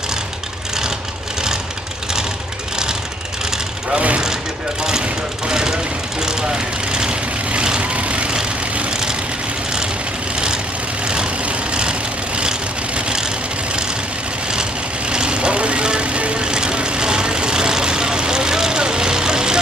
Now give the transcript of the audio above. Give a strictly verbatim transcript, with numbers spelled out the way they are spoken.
Robert's gonna get that monster truck fired up to the line. Over the R J Racing Class five, the Toyota.